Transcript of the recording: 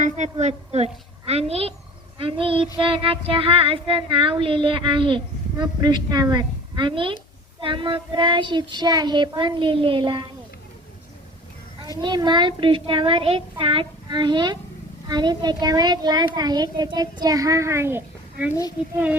ग्लासात वततोय आणि इथे ना चहा असं नाव लिहिले आहे मग पृष्ठावर आणि समग्र शिक्षा हे पण लिहिलेलं आहे. आणि मल पृष्ठावर एक ताट आहे आणि त्याच्यावर एक ग्लास आहे, त्याच्यात चहा आहे आणि तिथे.